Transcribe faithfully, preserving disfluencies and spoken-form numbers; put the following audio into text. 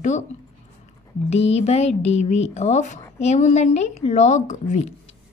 To d by dv of ఏముందండి? Log V.